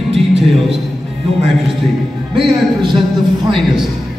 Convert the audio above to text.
Details, Your Majesty, may I present the finest